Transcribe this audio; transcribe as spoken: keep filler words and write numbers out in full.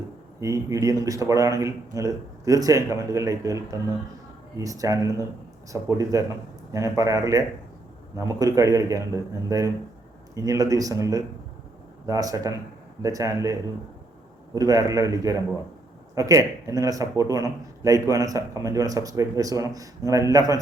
ഈ വീഡിയോ നിങ്ങൾക്ക് ഇഷ്ടപ്പെടുകയാണെങ്കിൽ നിങ്ങൾ തീർച്ചയായും കമൻറ്റുകൾ, ലൈക്കുകൾ തന്ന് ഈ ചാനലിൽ നിന്ന് സപ്പോർട്ട് ചെയ്ത് തരണം. ഞാൻ പറയാറില്ല, നമുക്കൊരു കളി കളിക്കാനുണ്ട്. എന്തായാലും ഇനിയുള്ള ദിവസങ്ങളിൽ ദാസേട്ടന്റെ ചാനൽ ഒരു ഒരു വേറെ ലെവലിലേക്ക് വരാൻ പോവാണ്. ഓക്കെ, നിങ്ങളെ സപ്പോർട്ട് വേണം, ലൈക്ക് വേണം, കമൻറ്റ് വേണം, സബ്സ്ക്രൈബേഴ്സ് വേണം. നിങ്ങളെല്ലാ ഫ്രണ്ട്സ്.